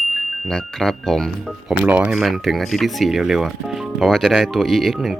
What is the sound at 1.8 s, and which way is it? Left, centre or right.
Speech, right.